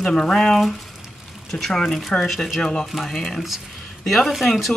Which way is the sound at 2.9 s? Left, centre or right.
Centre.